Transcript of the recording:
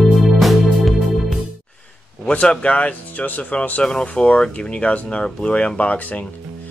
What's up, guys? It's Joseph 10704 giving you guys another Blu-ray unboxing.